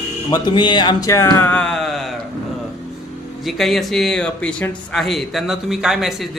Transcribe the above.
मग तुम्ही आमच्या जे काही असे पेशंट्स आहे त्यांना तुम्ही काय मेसेज?